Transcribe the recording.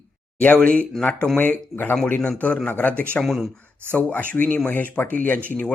यावेळी नाट्यमय घडामोडीनंतर नगराध्यक्षा म्हणून सौ अश्विनी महेश पाटील यांची निवड.